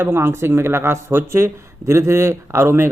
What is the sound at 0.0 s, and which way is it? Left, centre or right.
Speech, right.